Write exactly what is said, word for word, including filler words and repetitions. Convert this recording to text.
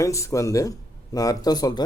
பாயிண்ட்ஸ்க்கு வந்து நான் அர்த்தம் சொல்கிறேன்.